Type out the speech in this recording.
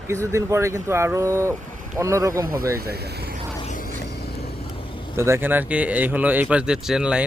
কিছুদিন পরে কিন্তু আরো অন্যরকম হবে এই জায়গা। তো দেখেন আর কি, এই হলো এই পাশ দিয়ে ট্রেন লাইন।